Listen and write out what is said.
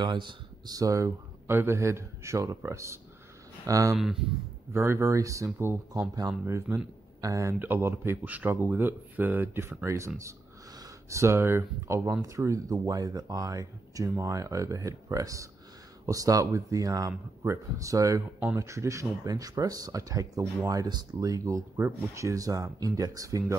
Guys, so overhead shoulder press. Very, very simple compound movement, and a lot of people struggle with it for different reasons. So I'll run through the way that I do my overhead press. I'll start with the grip. So on a traditional bench press, I take the widest legal grip, which is index finger.